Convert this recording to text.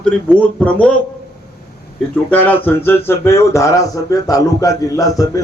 Booth પ્રમુખ, એ ચૂંટાયેલા સંસદ સભ્યો, ધારાસભ્ય, તાલુકા જિલ્લા સભ્ય.